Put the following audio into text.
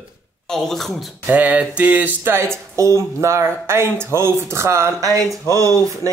Altijd goed. Het is tijd om naar Eindhoven te gaan. Eindhoven. Nee.